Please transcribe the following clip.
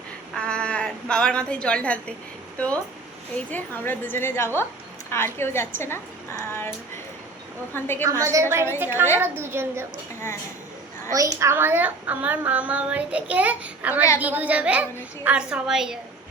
আর বাবার মাথায় জল ঢালতে। তো এই যে আমরা দুজনে যাব, আর কেউ যাচ্ছে না। আর ওখান থেকে আমাদের বাড়ি থেকে আমরা দুজন যাবো। হ্যাঁ, ওই আমার মামা বাড়ি থেকে আমার দিদু যাবে আর সবাই যাবে।